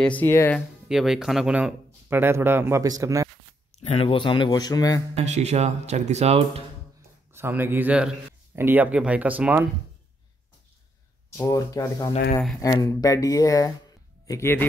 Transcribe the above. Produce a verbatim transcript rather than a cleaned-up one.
AC है। ये भाई खाना खुना पड़ा है, थोड़ा वापस करना है। एंड वो सामने वॉशरूम है, शीशा, check this out, सामने गीज़र। एंड ये आपके भाई का सामान। और क्या दिखाना है। एंड बेड ये है, एक ये।